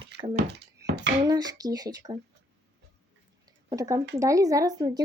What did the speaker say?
Це у нас кішечка. Отака. Далі зараз надіну.